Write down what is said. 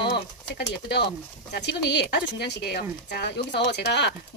색깔이 예쁘죠? 자, 지금이 아주 중요한 시기예요. 자, 여기서 제가.